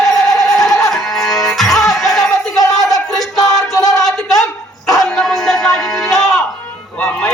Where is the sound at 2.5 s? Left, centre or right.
Left.